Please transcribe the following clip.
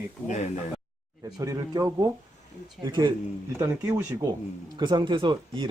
있고 네. 배터리를 껴고 이렇게 일단은 끼우시고 그 상태에서 이